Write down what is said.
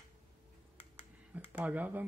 Eu pagava.